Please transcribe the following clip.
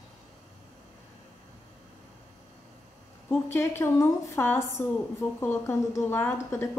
Por que que eu não faço, vou colocando do lado para depois